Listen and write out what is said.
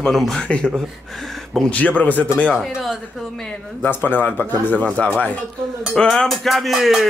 Tomando um banho. Bom dia pra você também, ó. Cheirosa, pelo menos. Dá umas paneladas pra Camis levantar, vai. Vamos, Camis!